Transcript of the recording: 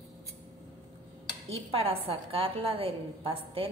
Y para sacarla del pastel.